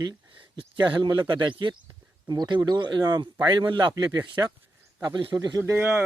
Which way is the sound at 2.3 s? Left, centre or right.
Right.